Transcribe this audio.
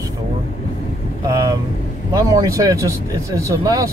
Store. Like Marnie said, it's a nice.